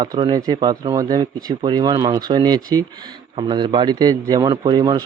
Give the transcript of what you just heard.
পাত্র নিয়েছি, পাত্রের মধ্যে আমি কিছু পরিমাণ মাংস নিয়েছি। আপনাদের বাড়িতে যেমন পরিমাণ।